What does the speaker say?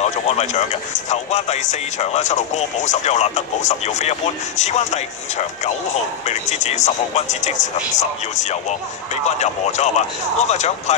有中安慰獎嘅。頭關第四場啦，7號歌寶，11號辣德寶，12號飛一般。次關第五場9號魅力之子，10號君子精神，12號自由王。尾關任何組合啊，安慰獎派。